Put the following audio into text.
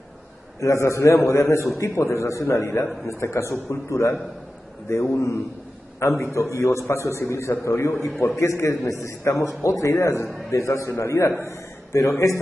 La racionalidad moderna es un tipo de racionalidad, en este caso cultural, de un ámbito y o espacio civilizatorio, y por qué es que necesitamos otra idea de racionalidad. Pero esta